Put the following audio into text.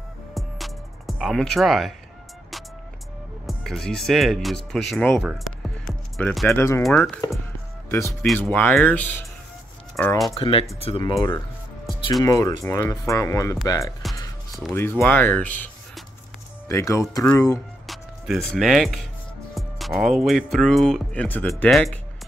I'm gonna try, because he said you just push them over. But if that doesn't work, these wires are all connected to the motor. It's two motors, one in the front, one in the back. So these wires, they go through this neck all the way through into the deck.